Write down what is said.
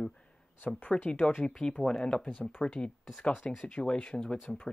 Some pretty dodgy people and end up in some pretty disgusting situations with some pretty